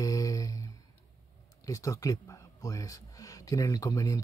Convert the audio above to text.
Estos clips pues tienen el inconveniente.